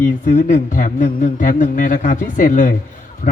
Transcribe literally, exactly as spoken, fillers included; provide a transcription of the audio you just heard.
ซื้อ หนึ่ง แถม หนึ่ง หนึ่ง แถม หนึ่ง ในราคาพิเศษเลย